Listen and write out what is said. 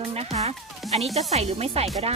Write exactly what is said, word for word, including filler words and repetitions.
นะคะ อันนี้จะใส่หรือไม่ใส่ก็ได้